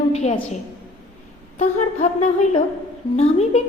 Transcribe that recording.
উঠিয়াছে। তাহার ভাবনা হইল, নামিবেন।